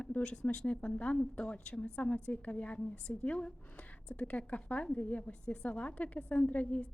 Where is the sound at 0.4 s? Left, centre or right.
Left.